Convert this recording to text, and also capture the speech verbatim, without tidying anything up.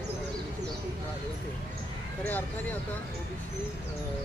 Minister इथं आले होते. खऱ्या अर्थाने आता ओबीसी.